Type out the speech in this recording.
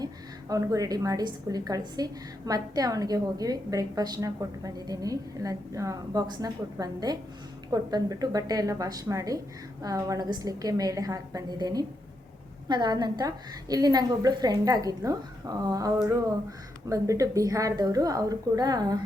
ಅವನಿಗೂ ರೆಡಿ ಮಾಡಿ ಸ್ಕೂಲಿಗೆ ಕಳಿಸಿ, ಮತ್ತೆ ಅವನಿಗೆ ಹೋಗಿ ಬ್ರೇಕ್ಫಾಸ್ಟ್ನ ಕೊಟ್ಟು ಬಂದಿದ್ದೀನಿ. ಲಂಚ್ ಬಾಕ್ಸ್ನ ಕೊಟ್ಟು ಬಂದೆ. ಕೊಟ್ಟು ಬಂದುಬಿಟ್ಟು ಬಟ್ಟೆ ಎಲ್ಲ ವಾಶ್ ಮಾಡಿ ಒಣಗಿಸ್ಲಿಕ್ಕೆ ಮೇಲೆ ಹಾಕಿ ಬಂದಿದ್ದೀನಿ. ಅದಾದ ನಂತರ ಇಲ್ಲಿ ನಂಗೆ ಒಬ್ಬಳು ಫ್ರೆಂಡ್ ಆಗಿದ್ಲು. ಅವಳು ಬಂದುಬಿಟ್ಟು ಬಿಹಾರದವರು. ಅವರು ಕೂಡ.